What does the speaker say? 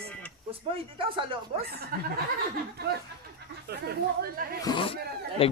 Boss Boy, ikaw sa loob, boss?